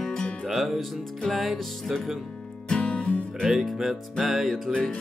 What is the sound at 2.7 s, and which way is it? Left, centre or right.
Music, left.